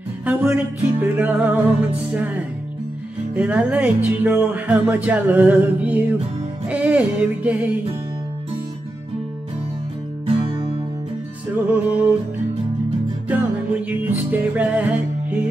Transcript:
I wouldn't keep it all inside, and I let you know how much I love you every day. So, darling, will you stay right here?